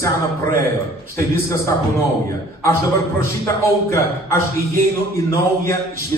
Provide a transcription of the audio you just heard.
Sena praėjo, štai viskas tapo nauja. Aš dabar pro šitą auką, aš įeinu į naują.